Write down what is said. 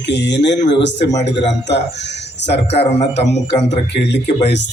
ಏನೇನು ವ್ಯವಸ್ಥೆ ಮಾಡಿದ್ರ ಅಂತ ಸರ್ಕಾರನ ತಮ್ಮ ಮುಖಾಂತರ ಕೇಳಲಿಕ್ಕೆ ಬಯಸ್ತೀನಿ.